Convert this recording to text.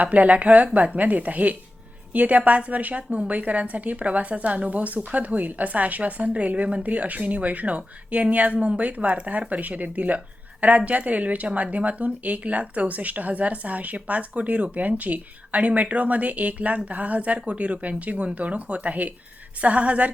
आपल्याला ठळक बातम्या देत आहे. येत्या 5 वर्षात मुंबईकरांसाठी प्रवासाचा अनुभव सुखद होईल, असं आश्वासन रेल्वेमंत्री अश्विनी वैष्णव यांनी आज मुंबईत वार्ताहर परिषदेत दिलं. राज्यात रेल्वेच्या माध्यमातून 1,64,605 कोटी रुपयांची आणि मेट्रोमध्ये 1,10,000 कोटी रुपयांची गुंतवणूक होत आहे. 6,000.